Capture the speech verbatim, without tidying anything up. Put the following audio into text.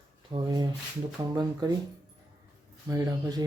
તો હવે દુકાન બંધ કરી મળ્યા પછી.